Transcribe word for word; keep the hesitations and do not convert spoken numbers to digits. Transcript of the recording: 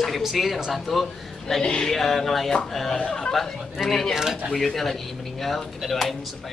Skripsi, yang satu lagi uh, ngelayat uh, apa, buyutnya, buyutnya lagi meninggal. Kita doain supaya.